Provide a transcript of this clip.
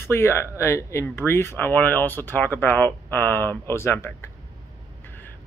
In brief, I want to also talk about Ozempic.